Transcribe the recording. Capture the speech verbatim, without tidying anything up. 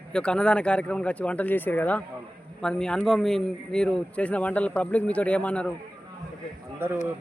ఈ యొక్క అన్నదాన కార్యక్రమానికి వచ్చి వంటలు చేశారు కదా, మరి మీ అనుభవం, మీ మీరు చేసిన వంటలు పబ్లిక్ మీతో ఏమన్నారు? అందరూ.